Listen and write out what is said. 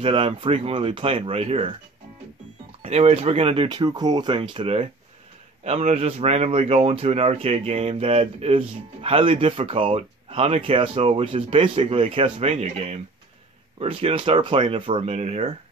That I'm frequently playing right here. Anyways, we're going to do two cool things today. I'm going to just randomly go into an arcade game that is highly difficult, Haunted Castle, which is basically a Castlevania game. We're just going to start playing it for a minute here.